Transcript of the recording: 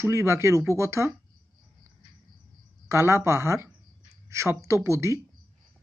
বাঁকের উপকথা, Kalapahar, Saptapadi.